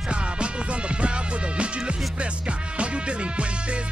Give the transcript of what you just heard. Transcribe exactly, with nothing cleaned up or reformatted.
Vatos on the prowl for the hoochie looking fresca. All you delincuentes.